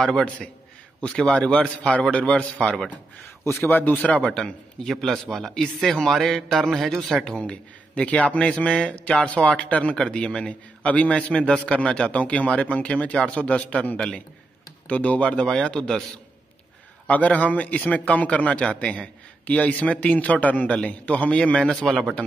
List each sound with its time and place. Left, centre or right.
0.0 s a man's voice: centre
3.4 s speech: left
5.0 s a man's voice: centre
7.3 s a man's voice: left
15.3 s a man's voice: centre
17.1 s a man's voice: left